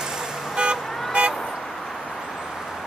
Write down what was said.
(no speech)